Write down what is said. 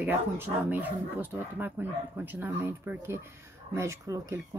Pegar continuamente no posto, eu vou tomar continuamente, porque o médico falou que ele